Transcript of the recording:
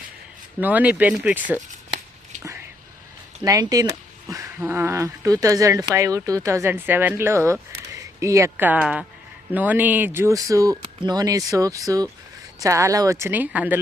నోని benefits 2005, 2007లో ఈ యొక్క నోని juice, నోని soaps చాలా వచ్చినాయి. అందులో.